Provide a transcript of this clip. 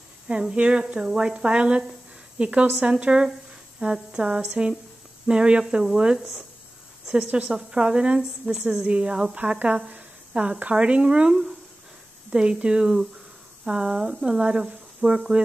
I'm here at the White Violet EcoCenter at St. Mary of the Woods, Sisters of Providence. This is the alpaca carding room. They do a lot of work with